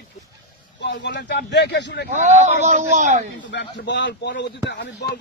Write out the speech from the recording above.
বল করলেন 4, দেখে শুনে কিন্তু ব্যর্থ বল। পরবর্তীতে আমি বল।